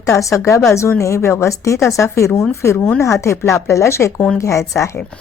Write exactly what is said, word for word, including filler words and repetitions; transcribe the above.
सगळ्या बाजूने व्यवस्थित असा फिरवून फिरवून हा थेपला आपल्याला शेकवून घ्यायचा आहे.